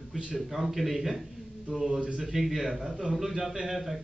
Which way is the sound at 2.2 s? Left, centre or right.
Centre.